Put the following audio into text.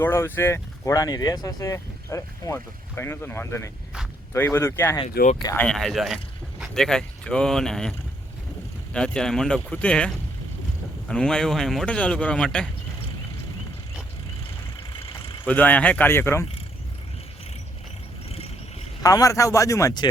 દોડવશે, ઘોડાની race હશે. અરે શું હતું, કંઈ નહોતું ને, વાંધો નહીં. તો એ બધું ક્યાં હે? જો કે અહીંયા હે, જો અહીંયા દેખાય, જો ને અહીંયા. અત્યારે મંડપ ખૂતે હે અને હું આવ્યો અહીંયા મોટર ચાલુ કરવા માટે. બધું અહીંયા હે કાર્યક્રમ. હા, અમારે થાવ બાજુમાં જ છે.